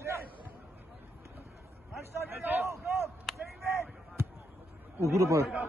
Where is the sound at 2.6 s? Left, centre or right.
Right.